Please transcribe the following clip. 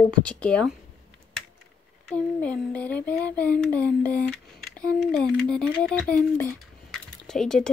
붙일게요. 뱀뱀베레베레뱀뱀뱀 뱀뱀베레베레뱀뱀. 자, 이제.